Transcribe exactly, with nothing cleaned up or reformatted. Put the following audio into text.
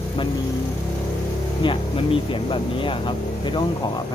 มันมี เนี่ยมันมีเสียงแบบนี้อะครับจะต้องขออภัย